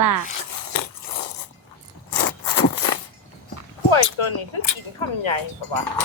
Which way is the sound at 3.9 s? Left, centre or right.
Left.